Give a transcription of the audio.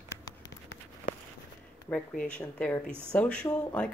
Recreation therapy social, I